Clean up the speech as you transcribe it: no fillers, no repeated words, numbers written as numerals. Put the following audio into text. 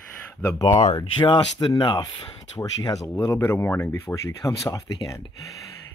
The bar just enough to where she has a little bit of warning before she comes off the end.